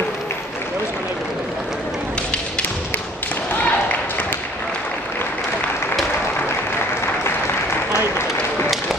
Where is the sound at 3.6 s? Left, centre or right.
Left.